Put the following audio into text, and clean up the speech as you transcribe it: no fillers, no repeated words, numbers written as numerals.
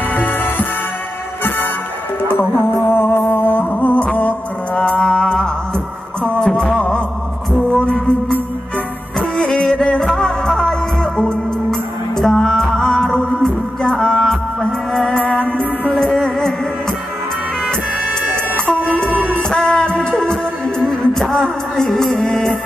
ขอกราบขอบคุณ ที่ได้รับไออุ่น การุณจากแฟนเพลง ผมแสนชื่นใจ